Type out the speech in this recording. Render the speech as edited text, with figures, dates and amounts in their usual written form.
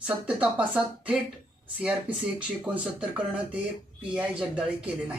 सत्य तपासात थेट CrPC 169 करणं ते PI Jagdale केले नाही.